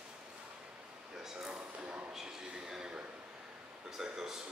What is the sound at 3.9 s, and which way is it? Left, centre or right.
Speech, centre.